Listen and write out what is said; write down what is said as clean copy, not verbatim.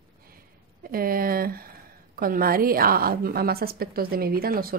KonMari a más aspectos de mi vida, no solo.